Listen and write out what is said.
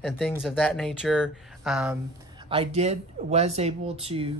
and things of that nature. I was able to